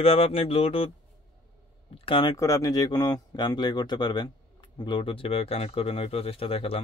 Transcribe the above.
এভাবে আপনি Bluetooth connect করে আপনি যে কোনো গান প্লে করতে পারবেন। ব্লুটুথ যেভাবে কানেক্ট করবেন ওই প্রসেসটা দেখালাম।